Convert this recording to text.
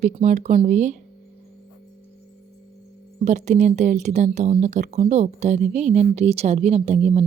ಪಿಕ್ ಮಾಡ್ಕೊಂಡ್ವಿ. ಬರ್ತೀನಿ ಅಂತ ಹೇಳ್ತಿದ್ದ ಅಂತ ಅವನ್ನ ಕರ್ಕೊಂಡು ಹೋಗ್ತಾ ಇದ್ದೀವಿ. ಇನ್ನೇನು ರೀಚ್ ಆದ್ವಿ ನಮ್ಮ ತಂಗಿ ಮನೆ.